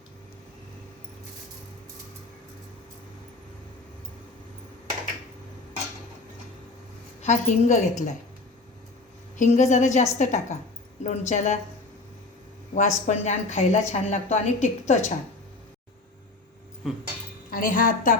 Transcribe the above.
हा हिंग घेतला आहे. हिंग जरा जास्त टाका, लोणच्याला वास पण छान, खायला छान लागतो आणि टिकतं छान. आणि हा आत्ता.